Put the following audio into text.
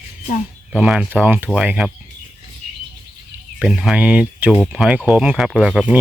จ้ะ ประมาณ2ถ้วยครับ เป็นหอยจูบหอยขมครับแล้วก็มี